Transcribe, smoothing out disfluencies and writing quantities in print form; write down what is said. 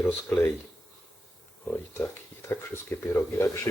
Rozklei. O i tak wszystkie pierogi. Jak